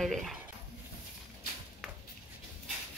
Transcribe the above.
ꯂꯩꯔꯦ꯫